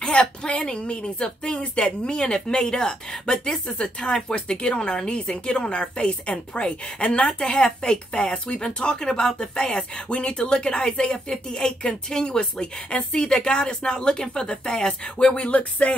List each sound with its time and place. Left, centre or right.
0.0 s a woman's voice: left
3.6 s a woman's voice: left
4.0 s a woman's voice: left
7.4 s a woman's voice: left
15.3 s music: left